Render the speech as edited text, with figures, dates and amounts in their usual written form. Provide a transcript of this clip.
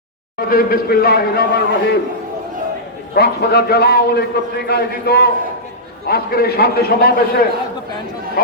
বিসমিল্লাহির রহমানির রহিম। কক্সবাজার জেলা আওয়ামী লীগ কর্তৃক আয়োজিত আজকের এই শান্তি সমাবেশে।